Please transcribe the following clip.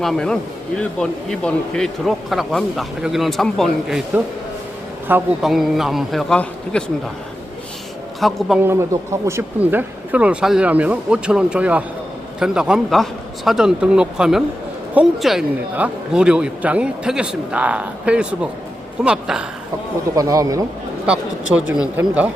하면은 1번, 2번 게이트로 가라고 합니다. 여기는 3번 게이트 가구박람회가 되겠습니다. 가구박람회도 가고 싶은데 표를 살려면 5,000원 줘야 된다고 합니다. 사전 등록하면 공짜입니다. 무료 입장이 되겠습니다. 페이스북 고맙다. 바코드가 나오면 딱 붙여주면 됩니다.